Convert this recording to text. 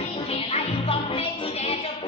Can I? You got plenty there to